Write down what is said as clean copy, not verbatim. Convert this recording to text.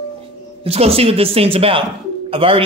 Let's go see what this thing's about. I've already